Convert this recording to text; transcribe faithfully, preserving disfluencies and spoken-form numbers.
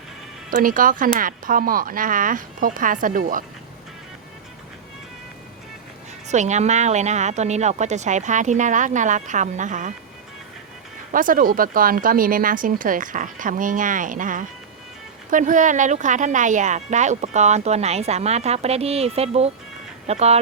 ตัวนี้ก็ขนาดพอเหมาะนะคะ พกพาสะดวก สวยงามมากเลยนะคะ ตัวนี้เราก็จะใช้ผ้าที่น่ารักน่ารักทำนะคะ วัสดุอุปกรณ์ก็มีไม่มากเช่นเคยค่ะทำง่ายๆนะคะ เพื่อนๆและลูกค้าท่านใดอยากได้อุปกรณ์ตัวไหนสามารถทักไปได้ที่ Facebook แล้วก็